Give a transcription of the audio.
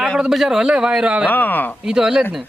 લાકડો તો બજારો હલે, વાયરો આવે. હા. ઈ તો હલે જ ને.